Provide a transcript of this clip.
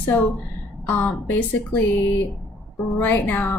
So basically right now